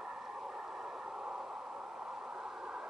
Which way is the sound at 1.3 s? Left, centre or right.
Right.